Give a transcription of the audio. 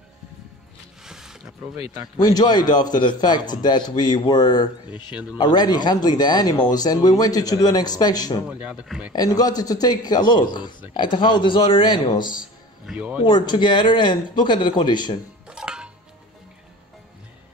We enjoyed after the fact that we were already handling the animals and we went to do an inspection and got to take a look at how these other animals were together and look at the condition.